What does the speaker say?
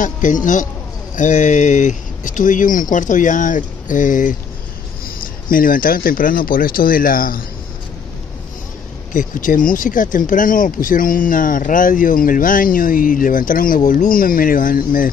Que no, estuve yo en el cuarto ya, me levantaron temprano por esto de la que escuché música temprano, pusieron una radio en el baño y levantaron el volumen, me